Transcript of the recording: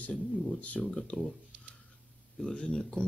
И вот все готово. Приложение.